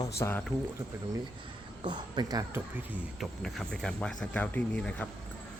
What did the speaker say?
สาธุถ้าเป็นตรงนี้ ก็เป็นการจบพิธีจบนะครับในการไหว้ศาลเจ้าที่นี้นะครับ